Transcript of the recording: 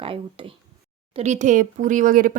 काय होतंय. तर इथे पुरी वगैरे पण.